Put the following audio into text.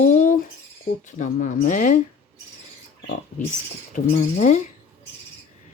Kutno mamy. O, Biskup tu mamy.